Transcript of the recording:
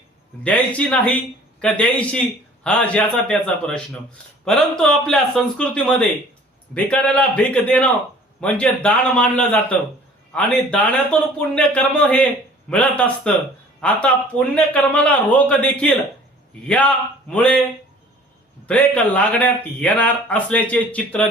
द्यायची नाही का द्यायची, हा ज्याचा त्याचा प्रश्न. परंतु आपल्या संस्कृतीमध्ये भिकाऱ्याला भीक देणं म्हणजे दान मानलं जातं आणि दानातून पुण्यकर्म हे मिळत असतं. आता पुण्यकर्माला रोख देखील यामुळे ब्रेक लागण्यात येणार असल्याचे चित्र.